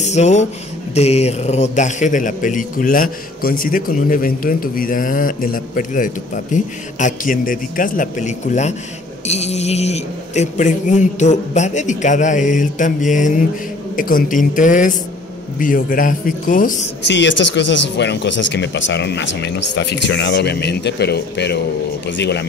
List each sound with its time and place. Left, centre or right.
0.0 s a man's voice: left